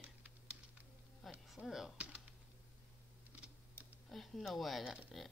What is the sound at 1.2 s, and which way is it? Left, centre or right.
Speech, centre.